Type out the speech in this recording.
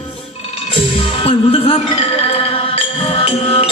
ปล่อยผมนะครับ